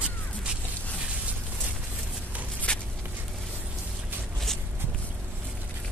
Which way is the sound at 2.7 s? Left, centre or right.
Left.